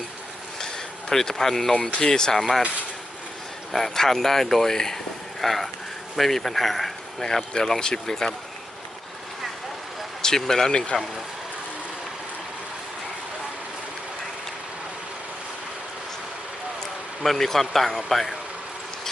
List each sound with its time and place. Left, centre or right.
1.1 s speech: centre
3.7 s speech: centre
10.2 s speech: centre
10.7 s speech: left
17.2 s speech: centre